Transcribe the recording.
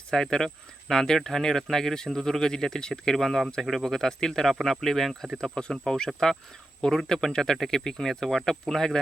आहे. तर नांदेड, ठाणे, रत्नागिरी, सिंधुदुर्ग जिल्ह्यातील शेतकरी बांधव आमचा व्हिडिओ बघत असतील तर आपण आपले बँक खाते तपासून पाहू शकता. उर्वरित 75% पीक विम्याचं वाटप पुन्हा एकदा.